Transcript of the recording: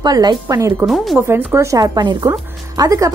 Like பண்ணியிருக்கணும், உங்கள் friends கூட ஷேர் பண்ணியிருக்கணும். அதுக்கப்புறம்.